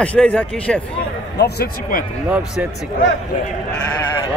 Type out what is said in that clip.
As três aqui, chefe. 950. 950.